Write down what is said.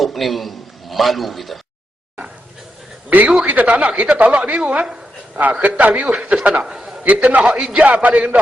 Ni malu kita. Biru kita tak nak, kita tolak biru. Ha? Ha, kertas biru kita tak nak. Kita nak hak hijau paling rendah.